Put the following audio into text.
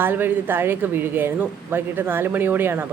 കാൽവഴുതി താഴേക്ക് വീഴുകയായിരുന്നു. വൈകിട്ട് 4 മണിയോടെയാണ്.